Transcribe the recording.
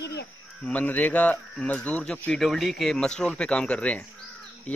मनरेगा मजदूर जो पीडब्ल्यूडी के मस्टरोल पे काम कर रहे हैं।